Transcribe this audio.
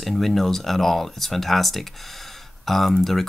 In Windows at all. It's fantastic. The